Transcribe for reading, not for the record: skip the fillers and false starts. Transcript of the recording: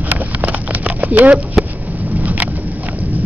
Yep.